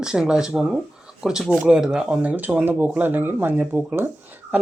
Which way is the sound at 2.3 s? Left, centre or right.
Right.